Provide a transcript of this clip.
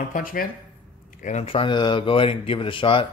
Punch Man, and I'm trying to go ahead and give it a shot.